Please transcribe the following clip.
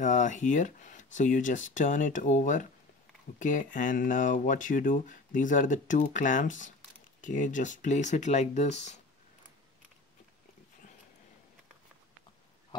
here. So you just turn it over. Okay, and what you do, these are the two clamps. Okay, just place it like this.